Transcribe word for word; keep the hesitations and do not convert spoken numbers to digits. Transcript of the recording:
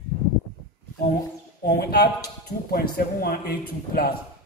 When we, when we add two point seven one eight two plus